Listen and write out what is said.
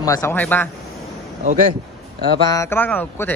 M623. Ok. Và các bác có thể.